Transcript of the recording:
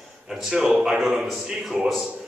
Until I got on the ski course.